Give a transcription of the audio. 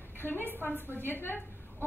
Krimis transportiert wird.